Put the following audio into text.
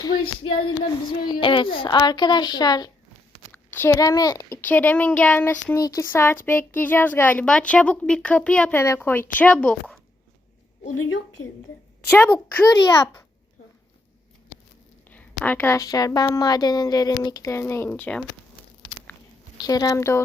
Bu iş geldiğinden bizim eve göre Evet arkadaşlar, Kerem'in gelmesini 2 saat bekleyeceğiz galiba. Çabuk bir kapı yap, eve koy. Çabuk. Onun yok ki elinde. Çabuk kır yap. Arkadaşlar, ben madenin derinliklerine ineceğim. Kerem de o.